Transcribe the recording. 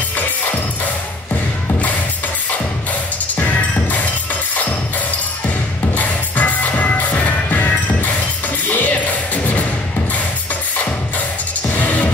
Yeah.